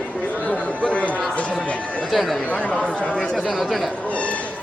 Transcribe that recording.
వచ్చేయండి, వచ్చేయండి, వచ్చేయండి.